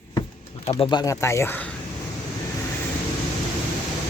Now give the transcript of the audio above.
Makababa nga tayo.